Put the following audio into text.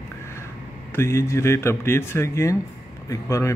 तो ये जी rate updates है अगेन, एक बार मैं।